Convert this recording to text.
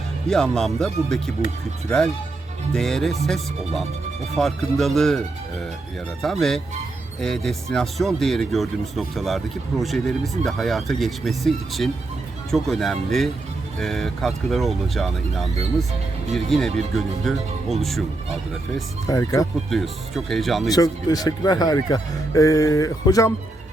Bir anlamda buradaki bu kültürel değere ses olan, o farkındalığı yaratan ve destinasyon değeri gördüğümüz noktalardaki projelerimizin de hayata geçmesi için çok önemli katkıları olacağına inandığımız yine bir gönüllü oluşum Adrafest. Harika. Çok mutluyuz, çok heyecanlıyız Çok bugünlerde. teşekkürler, harika. Hocam.